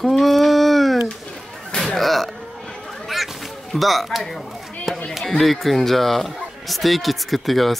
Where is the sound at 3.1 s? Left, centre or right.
Centre.